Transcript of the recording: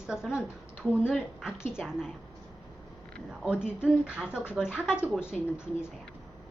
있어서는 돈을 아끼지 않아요. 어디든 가서 그걸 사가지고 올 수 있는 분이세요.